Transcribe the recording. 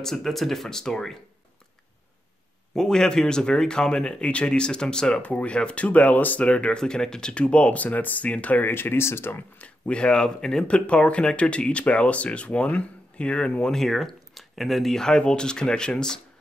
That's a different story. What we have here is a very common HID system setup where we have two ballasts that are directly connected to two bulbs, and that's the entire HID system. We have an input power connector to each ballast. There's one here and one here, and then the high voltage connections.